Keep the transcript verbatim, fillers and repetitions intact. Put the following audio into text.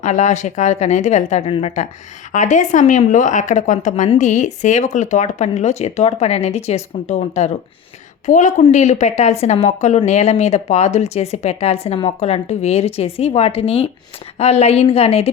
అలా షికారుకు అనేది వెళ్తాడనమాట. అదే సమయంలో అక్కడ కొంతమంది సేవకులు తోట పనిలో తోట పని అనేది చేసుకుంటూ ఉంటారు. పూల కుండీలు పెట్టాల్సిన మొక్కలు నేల మీద పాదులు చేసి పెట్టాల్సిన మొక్కలు అంటూ వేరు చేసి వాటిని లైన్గా అనేది.